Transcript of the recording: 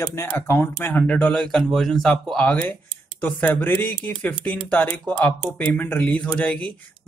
अपने अकाउंट में $100 के कन्वर्जन आपको आ गए, तो फरवरी की 15 तारीख को आपको पेमेंट रिलीज हो जाएगी।